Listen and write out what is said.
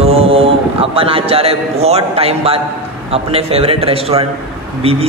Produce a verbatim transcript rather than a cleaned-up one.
तो अपन आज जा रहे हैं बहुत टाइम बाद अपने फेवरेट रेस्टोरेंट बीबी।